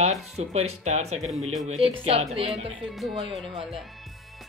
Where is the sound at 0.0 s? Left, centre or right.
Right.